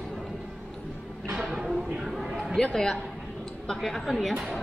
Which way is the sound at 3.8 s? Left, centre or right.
Centre.